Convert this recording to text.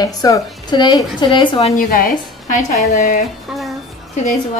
So today's one, you guys. Hi, Tyler. Hello. Today's one.